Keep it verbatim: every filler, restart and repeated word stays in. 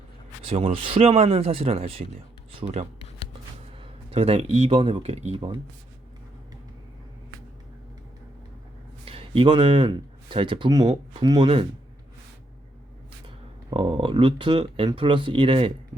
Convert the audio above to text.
그래서 영어로 수렴하는 사실은 알 수 있네요. 수렴. 자, 그 다음에 이 번 해볼게요. 이 번. 이거는 자, 이제 분모 분모는 어 루트 n 플러스 일에.